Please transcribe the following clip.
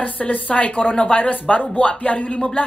Selesai coronavirus baru buat PRU 15.